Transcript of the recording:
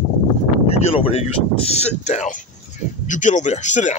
You get over there, you sit down. You get over there, sit down.